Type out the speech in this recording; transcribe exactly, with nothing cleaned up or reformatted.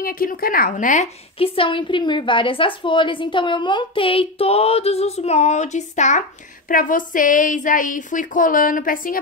Aqui no canal, né? Que são imprimir várias as folhas. Então, eu montei todos os moldes, tá? Pra vocês aí, fui colando pecinha.